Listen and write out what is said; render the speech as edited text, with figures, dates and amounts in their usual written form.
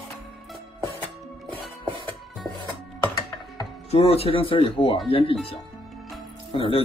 猪肉切成丝以后啊，腌制一下，放点料。